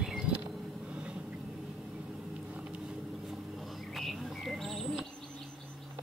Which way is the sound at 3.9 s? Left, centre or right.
Centre.